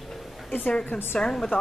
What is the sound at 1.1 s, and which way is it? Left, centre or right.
Speech, left.